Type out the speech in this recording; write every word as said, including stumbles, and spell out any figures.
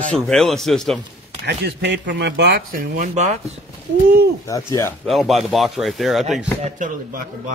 Surveillance system. I just paid for my box in one box. Woo! That's, yeah, that'll buy the box right there. I think that, that totally bought the box.